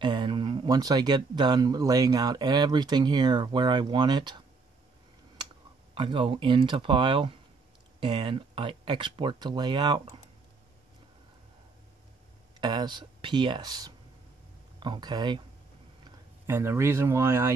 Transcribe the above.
And once I get done laying out everything here where I want it, I go into File and I export the layout as PS. Okay. And the reason why I